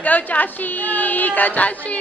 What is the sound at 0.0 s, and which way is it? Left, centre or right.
A woman's voice, left.